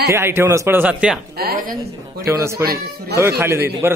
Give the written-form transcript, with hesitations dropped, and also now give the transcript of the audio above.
ते आई ठेवणंच पडत त्या ठेवणंच पडी तो खाली जाईल बरं.